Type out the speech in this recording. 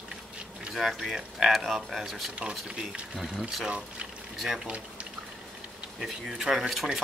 exactly add up as they're supposed to be. So, example, if you try to mix 25